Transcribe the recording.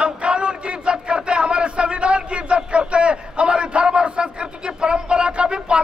हम कानून की इज्जत करते हैं, हमारे संविधान की इज्जत करते हैं, हमारे धर्म और संस्कृति की परंपरा का भी पालन।